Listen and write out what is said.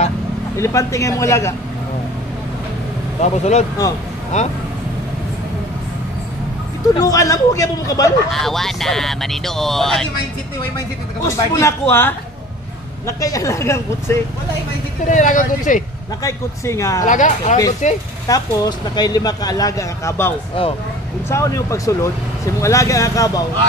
Elepante nga imong alaga. Oh. Tapos sulod. Oh. Ha? Ituluan na mo kaya mo kabalo. Awa na, manidoon. Wala di mindset ni, way mindset ni. Uspo na ko ha. Nakay alagang kutsi. Wala yung mindset. Ito na alaga kutsi. Nakay kutsi nga. Alaga? Alaga kutsi? Tapos nakay lima ka alaga nga kabaw. Oh. Kung saan yung pagsulod, sa imong alaga nga kabaw,